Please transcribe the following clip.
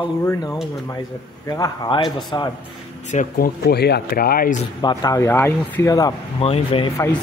Valor não, mas é pela raiva, sabe? Você correr atrás, batalhar e um filho da mãe vem e faz.